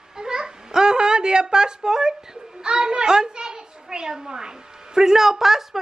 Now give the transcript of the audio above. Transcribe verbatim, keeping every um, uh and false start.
Uh-huh. Uh-huh. Do you have passport? Oh, no, On- it said it's free online. Free, no, passport.